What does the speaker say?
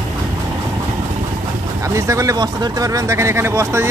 আপনি ইচ্ছা করলে বস্তা ধরতে পারবেন। দেখেন এখানে বস্তা দিয়ে।